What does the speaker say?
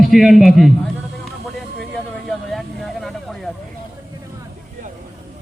5টি রান বাকি।